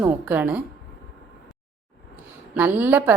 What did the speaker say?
നോക്കുകയാണ്. നല്ല.